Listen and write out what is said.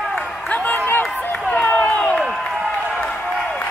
Come on, Nelson, go!